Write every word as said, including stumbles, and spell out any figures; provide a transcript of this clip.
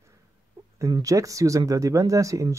injects using the dependency.